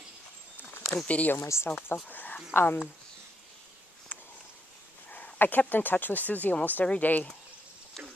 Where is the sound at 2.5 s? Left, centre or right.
Left.